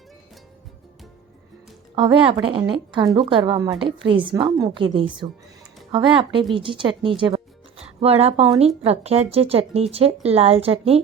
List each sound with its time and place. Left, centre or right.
2.0 s a woman's voice: right